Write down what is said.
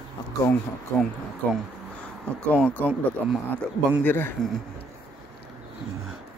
អាកងអាកងអាកងអាកងអាកងដឹកអាម៉ាទៅបឹងទៀតណា។